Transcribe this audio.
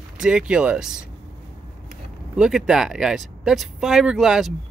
Ridiculous. Look at that, guys. That's fiberglass.